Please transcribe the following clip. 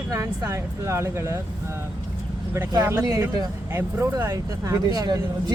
Trans ആയിട്ടുള്ള ആളുകൾ ഇവിടെ കേരളത്തിലും എബ്രോഡുമായിട്ട് ഫാമിലി ആയിട്ട്.